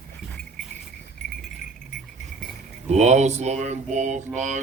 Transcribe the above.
Благословен Бог наш.